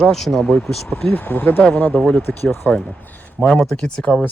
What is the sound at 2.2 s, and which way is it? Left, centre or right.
Speech, left.